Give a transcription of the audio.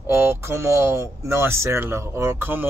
O cómo no hacerlo, o cómo.